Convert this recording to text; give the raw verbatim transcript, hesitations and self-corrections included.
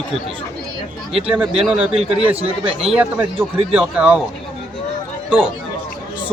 ખેતી છે. એટલે અમે બહેનોને અપીલ કરીએ છીએ કે ભાઈ, અહીંયા તમે જો ખરીદવા આવો તો.